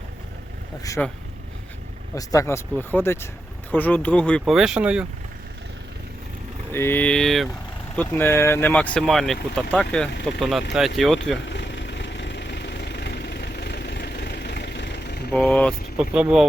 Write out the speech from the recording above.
Так що ось так у нас виходить. Хожу другою повишеною. І тут не максимальний кут атаки, тобто на третій отвір. Бо попробував.